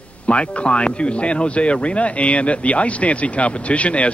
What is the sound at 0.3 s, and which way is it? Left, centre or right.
Speech, left.